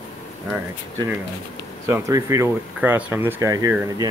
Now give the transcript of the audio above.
Alright, continuing on. So I'm 3 feet across from this guy here, and again,